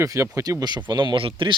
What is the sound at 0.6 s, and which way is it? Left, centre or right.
Speech, right.